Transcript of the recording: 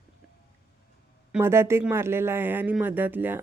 मधात एक मारलेला आहे आणि मधातल्या.